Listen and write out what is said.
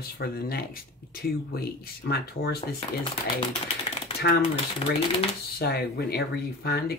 For the next 2 weeks. My Taurus, this is a timeless reading, so whenever you find it,